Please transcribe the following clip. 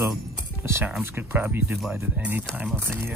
So the Asarums could probably be divided any time of the year.